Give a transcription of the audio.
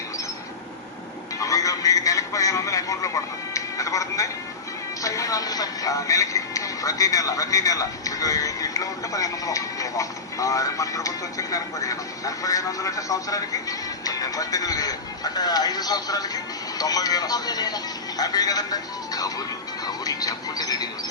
మీకు నెలకి 1500 అకౌంట్ లో పడుతుంది. ఎంత పడుతుంది? 1500 పడుతుంది. నెలకి, ప్రతి నెల, ప్రతి నెల. మీకు ఇది ఇంట్లో ఉంటే 1500 వస్తుంది అకౌంట్. మన ప్రభుత్వం వచ్చాక నెలకు 1500, నెలకు 1500 అంటే సంవత్సరానికి 18,000, అంటే 5 సంవత్సరాలకి 90,000 వస్తుంది. 90,000. హ్యాపీ కదండి. కబుర్లు కబుర్లు చెప్పకుంటే రెడీగా.